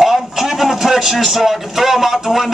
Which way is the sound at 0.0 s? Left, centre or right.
Centre.